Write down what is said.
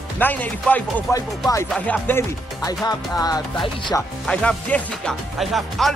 985-0505. I have Debbie, I have Taisha, I have Jessica, I have